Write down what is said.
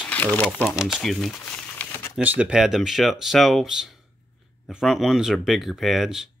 Or, well, front ones, excuse me. This is the pad themselves. The front ones are bigger pads.